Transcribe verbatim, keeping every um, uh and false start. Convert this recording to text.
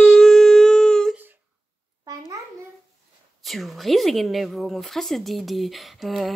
Banane. Zu riesigen Nebenwirkungen Fresse die die.